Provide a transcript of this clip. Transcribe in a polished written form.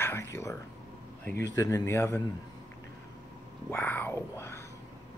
Spectacular. I used it in the oven. Wow.